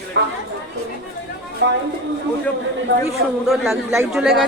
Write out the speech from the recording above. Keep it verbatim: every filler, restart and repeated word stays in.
কি সুন্দর লাইট জ্বলে গেছে।